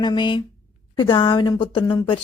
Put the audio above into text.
പിതാവിനും പുത്രനും.